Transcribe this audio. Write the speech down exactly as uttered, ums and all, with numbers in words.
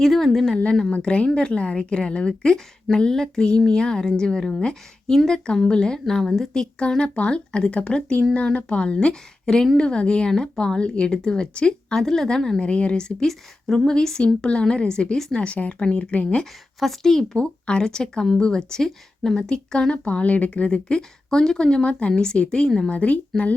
இது வந்து நல்லா நம்ம கிரைண்டரில் அரைக்கிற அளவுக்கு நல்லா க்ரீமியாக அரைஞ்சு வருங்க. இந்த கம்பில் நான் வந்து திக்கான பால், அதுக்கப்புறம் தின்னான பால்னு ரெண்டு வகையான பால் எடுத்து வச்சு அதில் தான் நான் நிறைய ரெசிபிஸ், ரொம்பவே சிம்பிளான ரெசிபிஸ் நான் ஷேர் பண்ணியிருக்கிறேங்க. ஃபஸ்ட்டு இப்போது அரைச்ச கம்பு வச்சு நம்ம திக்கான பால் எடுக்கிறதுக்கு கொஞ்சம் கொஞ்சமாக தண்ணி சேர்த்து இந்த மாதிரி நல்லா.